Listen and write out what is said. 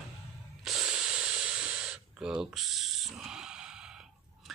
Goks.